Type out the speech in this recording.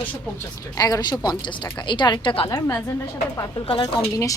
1150 টাকা। এটা আরেকটা কালার, ম্যাজেন্ডার সাথে purple colour combination.